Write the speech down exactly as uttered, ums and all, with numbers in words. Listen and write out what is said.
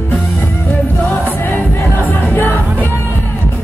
Εδώ σε θέλω.